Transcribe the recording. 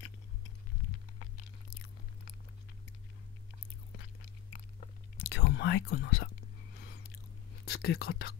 今日マイクのさ、付け方